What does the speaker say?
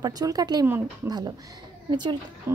আবার চুল কাটলেই মন ভালো, মানে চুল।